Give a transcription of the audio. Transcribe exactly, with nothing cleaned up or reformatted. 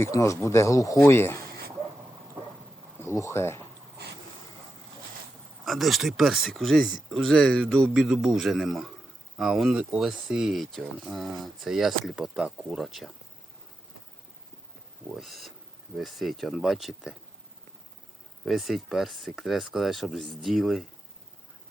Вікно ж буде глухое. Глухе. А де ж той персик? Уже, з- уже до обіду був, вже нема. А он висить он. А, це я сліпота курача. Ось. Висить, он, бачите? Висить персик. Треба сказати, щоб зділи.